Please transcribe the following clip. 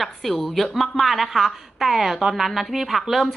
จากสิวเยอะมากๆนะคะ แต่ตอนนั้นนะที่พี่พักเริ่ม